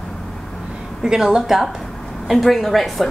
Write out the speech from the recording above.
You're going to look up and bring the right foot.